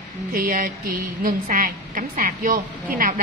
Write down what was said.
Thì chị ngừng xài, cắm sạc vô. Khi nào.